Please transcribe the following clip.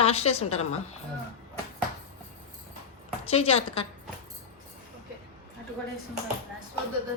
Wash చేసి ఉంటారమ్మా. చేయి జాగ్రత్త, కట్. ఓకే. అటు కూడా వేసుకుంటాం. వద్దు.